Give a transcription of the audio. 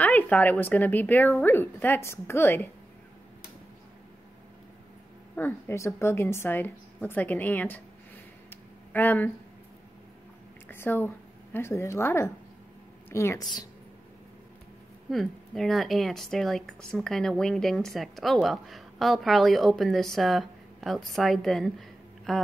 I thought it was going to be bare root. That's good. Huh, there's a bug inside. Looks like an ant. So, actually there's a lot of ants. They're not ants. They're like some kind of winged insect. Oh well, I'll probably open this outside then.